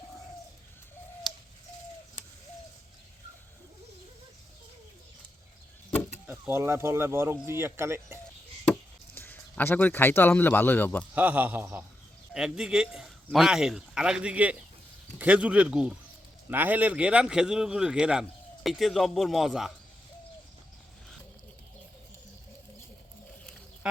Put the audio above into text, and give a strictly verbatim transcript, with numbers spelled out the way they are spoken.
পল্লায় পল্লায় বরফ দিয়ে এককালে। আশা করি খাই তো আলহামদুলিল্লাহ ভালোই বাবা। হ্যাঁ হ্যাঁ হ্যাঁ হ্যাঁ। একদিকে নাহেল আর একদিকে খেজুরের গুড়। নাহেলের ঘেরান, খেজুরের গুড়ের ঘেরান, এইতে জব্বর মজা।